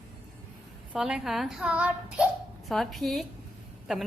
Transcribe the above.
ซอสอะไรคะ ทอดพริก ซอสพริก แต่มัน